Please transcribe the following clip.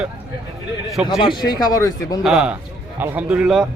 সবজি। খাবার সেই খাবার হয়েছে বন্ধুরা। হ্যাঁ, আলহামদুলিল্লাহ।